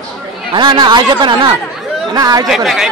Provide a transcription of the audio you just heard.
అన్నా అన్న హాయ్ చెప్పాను అన్న, అన్న హాయ్ చెప్పాను.